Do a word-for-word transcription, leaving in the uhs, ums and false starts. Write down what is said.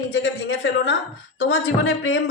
নিজেকে ভেঙে ফেলো না। তোমার জীবনে প্রেম।